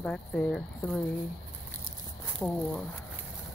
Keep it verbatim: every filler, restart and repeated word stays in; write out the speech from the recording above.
Back there, three, four.